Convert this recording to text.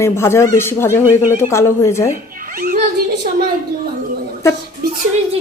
ভাজা বেশি ভাজা হয়ে গেলে তো কালো হয়ে যায়। জিনিস আমার একদম ভালো লাগে না। বিচ্ছিরি।